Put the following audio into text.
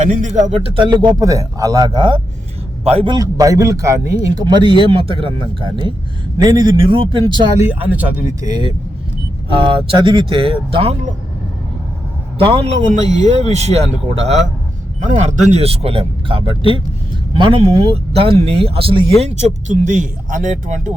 కనింది కాబట్టి తల్లి గొప్పదే. అలాగా బైబిల్ కానీ ఇంకా మరి ఏ మత గ్రంథం కానీ నేను ఇది నిరూపించాలి అని చదివితే దానిలో ఉన్న ఏ విషయాన్ని కూడా మనం అర్థం చేసుకోలేం. కాబట్టి మనము దాన్ని అసలు ఏం చెప్తుంది అనేటువంటి.